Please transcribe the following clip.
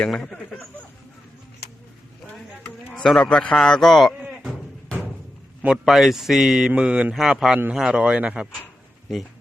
ยงนะครับ สำหรับราคาก็ หมดไป 45,500 นะครับ นี่